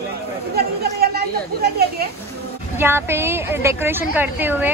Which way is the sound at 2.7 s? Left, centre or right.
Centre.